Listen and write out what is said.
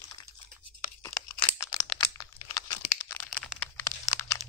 (no speech)